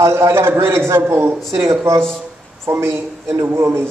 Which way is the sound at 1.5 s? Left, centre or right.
Right.